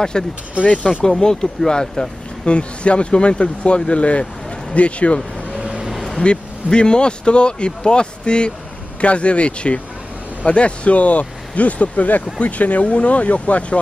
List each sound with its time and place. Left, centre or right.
0.1 s speech: left
0.6 s speech: right
1.2 s speech: left
2.4 s speech: left
6.3 s speech: left
9.0 s speech: left